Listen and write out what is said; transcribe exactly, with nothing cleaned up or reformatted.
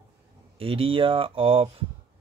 Area of.